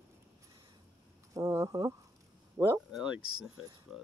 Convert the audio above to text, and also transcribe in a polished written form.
Uh-huh. Well, I like sniff it, but.